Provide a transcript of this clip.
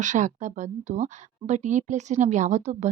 ವರ್ಷ ಆಗ್ತಾ ಬಂತು. ಬಟ್ ಈ ಪ್ಲೇಸಿಗೆ ನಾವು ಯಾವತ್ತೂ.